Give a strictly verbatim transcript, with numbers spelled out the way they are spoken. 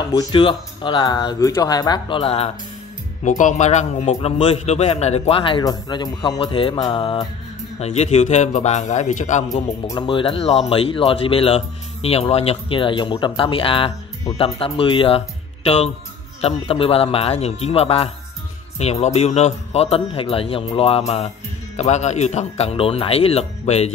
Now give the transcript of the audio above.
Buổi trưa đó là gửi cho hai bác đó là một con Marantz một một năm mươi. Đối với em này thì quá hay rồi, nói chung không có thể mà giới thiệu thêm và bàn gái về chất âm của một một năm mươi đánh loa Mỹ, loa gi bê lờ, những dòng loa Nhật như là dòng một trăm tám mươi A, một trăm tám mươi uh, trơn, tám mươi ba La Mã, dòng chín ba ba, những dòng loa Pioneer khó tính, hay là những dòng loa mà các bác yêu thần cần độ nảy lực về.